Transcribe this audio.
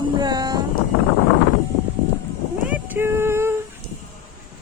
Mithu.